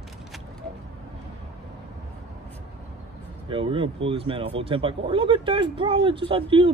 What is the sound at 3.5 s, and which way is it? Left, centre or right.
Speech, centre.